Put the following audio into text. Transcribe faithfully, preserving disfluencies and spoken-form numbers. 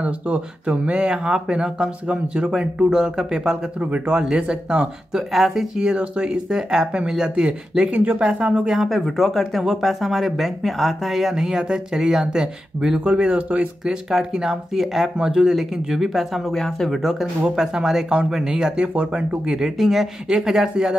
दोस्तों, तो मैं यहाँ पे ना कम से कम zero point two dollar का पेपाल के थ्रू विड्रॉल ले सकता हूँ। तो ऐसी चीज़ें दोस्तों इस ऐप में मिल जाती है। लेकिन जो पैसा हम लोग यहाँ पे विड्रॉ करते हैं वो पैसा हमारे बैंक में आता है या नहीं आता है, चलिए जानते हैं। बिल्कुल भी दोस्तों स्क्रैच कार्ड के नाम से ये ऐप मौजूद है, लेकिन जो भी पैसा हम लोग यहाँ से विड्रॉ करेंगे वो पैसा हमारे अकाउंट में नहीं आती है। Four point two की रेटिंग है, एक हज़ार से ज़्यादा।